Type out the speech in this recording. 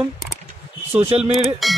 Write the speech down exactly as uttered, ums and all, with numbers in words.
Social media.